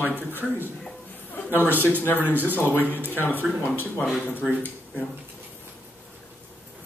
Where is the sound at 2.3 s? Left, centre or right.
Right.